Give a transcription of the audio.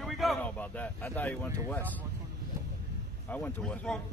I don't know about that. I thought you went to West. I went to West.